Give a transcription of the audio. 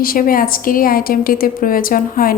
হিসেবে আজকের এই আইটেমটিতে প্রয়োজন হয়।